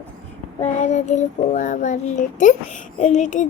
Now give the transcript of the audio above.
വേറെ അതിൽ പോവാ പറഞ്ഞിട്ട് എന്നിട്ട്.